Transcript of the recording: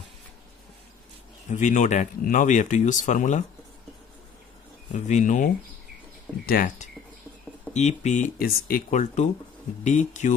We know that. Now we have to use formula. We know that EP is equal to dQ.